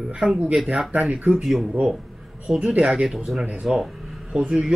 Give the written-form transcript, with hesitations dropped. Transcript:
한국의 대학 다닐 그 비용으로 호주 대학에 도전을 해서 호주.